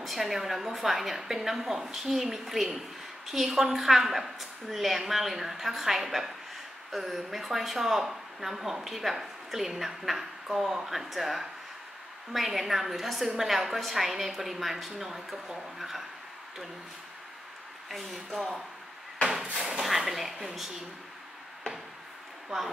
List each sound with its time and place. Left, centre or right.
0.0 s speech: centre
17.8 s speech: centre
20.1 s speech: centre